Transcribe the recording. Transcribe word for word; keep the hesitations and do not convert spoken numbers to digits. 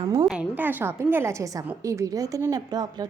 And ఆ shopping ఎలా చేసాము, ఈ వీడియో అయితే నేను ఎప్పుడో అప్లోడ్.